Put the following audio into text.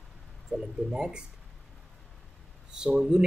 Select the next. So you